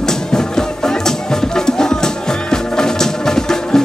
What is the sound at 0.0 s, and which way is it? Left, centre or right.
Music, centre.